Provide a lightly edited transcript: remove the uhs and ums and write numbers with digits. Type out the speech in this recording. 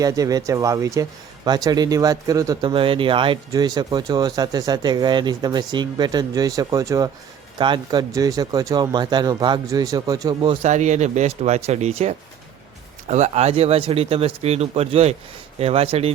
આજે વેચવા આવી છે. વાછરડીની વાત કરું તો તમે એની હાઇટ જોઈ શકો છો, સાથે સાથે એની તમે સિંગ પેટર્ન જોઈ શકો છો, કાન કટ જોઈ શકો છો, માથાનો ભાગ જોઈ શકો છો. બહુ સારી અને બેસ્ટ વાછરડી છે. હવે આ જે વાછરડી તમે સ્ક્રીન ઉપર જોઈ એ વાછરડી.